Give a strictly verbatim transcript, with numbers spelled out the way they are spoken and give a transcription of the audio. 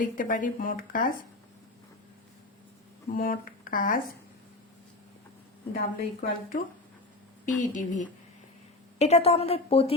লিখতে পারি মোট কাজ মোট কাজ W equal to P dV। এটা তো আমাদের প্রতি।